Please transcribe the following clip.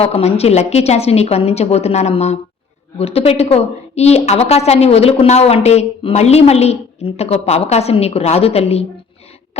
ఒక మంచి లక్కీ ఛాన్స్ని నీకు అందించబోతున్నానమ్మా. గుర్తుపెట్టుకో, ఈ అవకాశాన్ని వదులుకున్నావు అంటే మళ్ళీ మళ్ళీ ఇంత గొప్ప అవకాశం నీకు రాదు తల్లి.